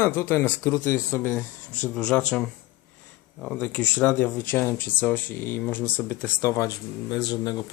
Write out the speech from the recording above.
A tutaj na skróty sobie przedłużaczem od jakiegoś radia wyciąłem czy coś i można sobie testować bez żadnego.